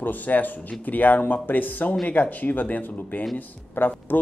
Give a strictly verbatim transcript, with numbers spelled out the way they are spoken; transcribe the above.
Processo de criar uma pressão negativa dentro do pênis para